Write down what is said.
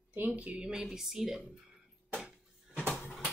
Thank you. You may be seated.